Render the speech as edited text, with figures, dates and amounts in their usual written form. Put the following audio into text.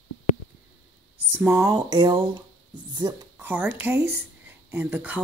Small L zip card case, and the color.